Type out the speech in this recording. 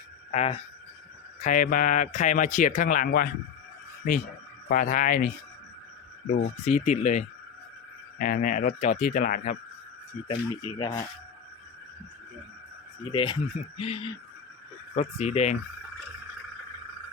ใครมาเฉียดข้างหลังวะ นี่ฝาท้ายนี่ ดูสีติดเลย เนี่ยรถจอดที่ตลาดครับ สีตำหนิอีกแล้วฮะ สีแดง รถสีแดง